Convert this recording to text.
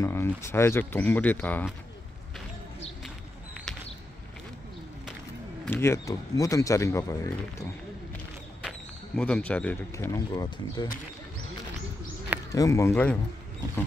사회적 동물이다. 이게 또 무덤자리인가 봐요. 이것도 무덤자리 이렇게 해놓은 것 같은데 이건 뭔가요?